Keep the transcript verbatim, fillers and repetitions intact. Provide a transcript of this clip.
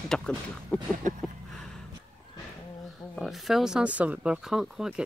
Right, Phil's on something, but I can't quite get.